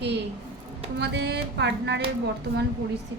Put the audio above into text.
তোমাদের পার্টনারের বর্তমান পরিস্থিতি।